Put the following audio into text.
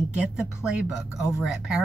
Get the playbook over at